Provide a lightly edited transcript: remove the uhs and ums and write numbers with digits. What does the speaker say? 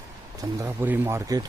Chandrapuri market.